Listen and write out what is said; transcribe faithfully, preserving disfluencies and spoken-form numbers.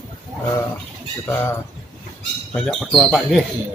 Uh, kita banyak berdoa, Pak, ini.